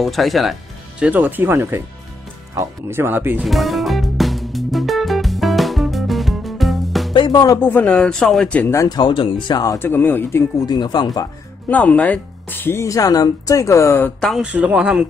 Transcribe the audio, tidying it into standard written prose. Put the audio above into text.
拆下来，直接做个替换就可以。好，我们先把它变形完成好。背包的部分呢，稍微简单调整一下啊，这个没有一定固定的方法。那我们来提一下呢，这个当时的话，他们。